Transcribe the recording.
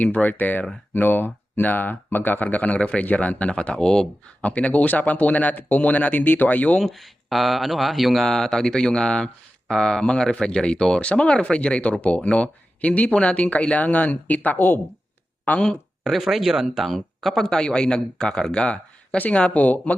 Inverter, no, na magkakarga ka ng refrigerant na nakataob. Ang pinag-uusapan po muna natin dito ay yung ano ha, yung tawag dito yung mga refrigerator. Sa mga refrigerator po, no, hindi po natin kailangan itaob ang refrigerant tank kapag tayo ay nagkakarga. Kasi nga po,